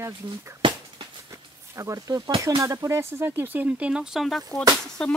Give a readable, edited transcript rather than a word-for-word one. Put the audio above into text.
A vinca. Agora tô apaixonada por essas aqui. Vocês não têm noção da cor dessa.